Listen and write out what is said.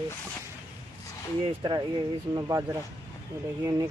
ये इस तरह ये इसमें बाजरा, ये देखिए।